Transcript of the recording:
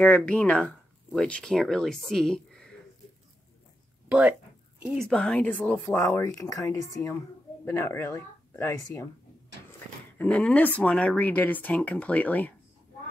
Caribena, which you can't really see, but he's behind his little flower. You can kind of see him, but not really, but I see him. And then in this one, I redid his tank completely.